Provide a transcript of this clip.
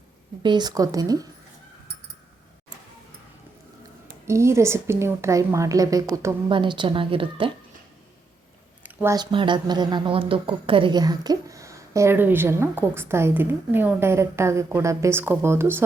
ಬೇಯಿಸ್ಕೋತೀನಿ. ಈ ರೆಸಿಪಿ ನೀವು ಟ್ರೈ ಮಾಡಲೇಬೇಕು, ತುಂಬಾ ಚೆನ್ನಾಗಿರುತ್ತೆ. ವಾಶ್ ಮಾಡಾದಮೇಲೆ ನಾನು ಒಂದು ಕುಕ್ಕರಿಗೆ ಹಾಕಿ 2 ವಿಷಲ್ನ ಕೂಗಿಸ್ತಾ ಇದ್ದೀನಿ. ನೀವು ಡೈರೆಕ್ಟಾಗಿ ಕೂಡ ಬೇಯಿಸ್ಕೋಬೋದು.